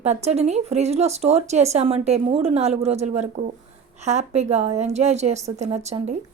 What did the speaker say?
పచ్చడిని ఫ్రిడ్జ్లో స్టోర్ చేసామంటే 3-4 రోజుల వరకు హ్యాపీగా ఎంజాయ్ చేస్తూ తినచ్చండి.